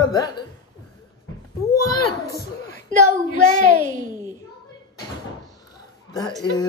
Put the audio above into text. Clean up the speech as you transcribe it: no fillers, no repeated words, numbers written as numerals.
That. What? No way. That is.